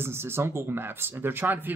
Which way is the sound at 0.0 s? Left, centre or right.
Right.